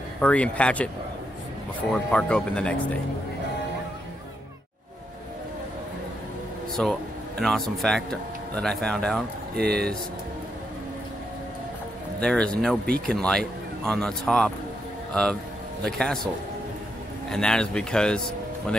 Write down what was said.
Hurry and patch it before the park opened the next day. So, an awesome fact that I found out is there is no beacon light on the top of the castle. And that is because when they